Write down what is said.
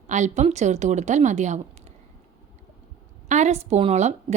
അല്പം ചേർത്ത് കൊടുത്താൽ മതിയാവും. അര സ്പൂണോളം.